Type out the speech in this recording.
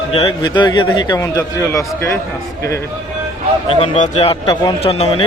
যাই হোক, ভিতরে গিয়ে দেখি কেমন যাত্রী হলো আজকে। আজকে এখন বাজে 8টা 55।